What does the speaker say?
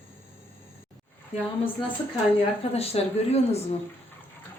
Yağımız nasıl kaynıyor arkadaşlar, görüyorsunuz mu?